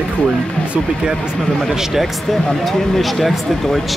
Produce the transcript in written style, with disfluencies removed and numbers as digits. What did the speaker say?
Wegholen. So begehrt ist man, wenn man der stärkste, amtierende, stärkste Deutsche.